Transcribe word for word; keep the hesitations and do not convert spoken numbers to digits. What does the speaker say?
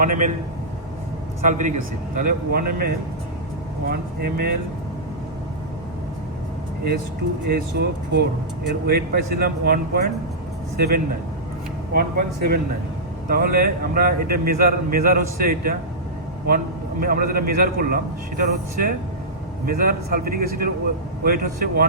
One M L sulphuric acid. তাহলে one M L one M L H two S O four এর wait পাইছিলাম one point seven nine one point seven nine। তাহলে আমরা এটা measure measure হচ্ছে এটা one, আমরা যেটা মেজার করলাম সেটার হচ্ছে মেজার সালফিউরিক অ্যাসিডের ওয়েট হচ্ছে ওয়ান।